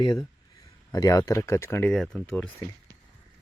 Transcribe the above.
ಅದು ಯಾವ ಥರ ಕಚ್ಕೊಂಡಿದೆ ಅದನ್ನು ತೋರಿಸ್ತೀನಿ.